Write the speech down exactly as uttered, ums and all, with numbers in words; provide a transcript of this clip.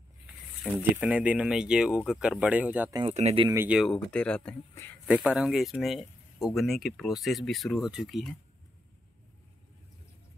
जितने दिन में ये उग कर बड़े हो जाते हैं उतने दिन में ये उगते रहते हैं। देख पा रहे होंगे इसमें उगने की प्रोसेस भी शुरू हो चुकी है।